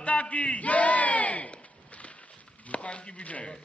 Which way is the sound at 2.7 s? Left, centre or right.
Left.